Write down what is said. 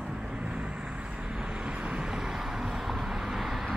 (no speech)